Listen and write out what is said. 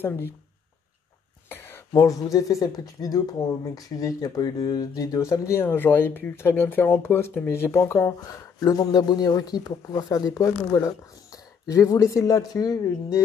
Samedi. Bon, je vous ai fait cette petite vidéo pour m'excuser qu'il n'y a pas eu de vidéo samedi, hein. J'aurais pu très bien le faire en post, mais j'ai pas encore le nombre d'abonnés requis pour pouvoir faire des posts. Donc voilà. Je vais vous laisser là-dessus.